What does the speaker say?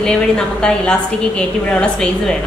ഇതിലെ വഴി നമുക്ക് ആ ഇലാസ്റ്റിക് കയറ്റി വിടാനുള്ള സ്പേസ് വേണം.